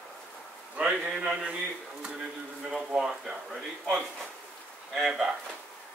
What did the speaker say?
Right hand underneath, and we're going to do the middle block now. Ready? On. And back.